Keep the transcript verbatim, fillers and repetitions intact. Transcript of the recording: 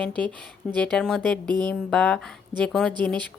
যেটার মধ্যে ডিম বা যে কোনো জিনিস।